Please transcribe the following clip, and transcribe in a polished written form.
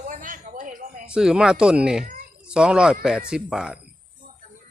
ซื้อมาต้นนี่280 บาท